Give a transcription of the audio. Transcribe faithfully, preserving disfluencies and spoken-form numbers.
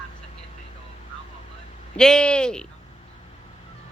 เย้